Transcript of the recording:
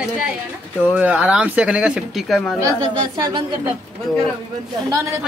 तो आराम से रखने का, सेफ्टी का मारो। बस बस बस, बंद कर दो। तो ठंडा होने।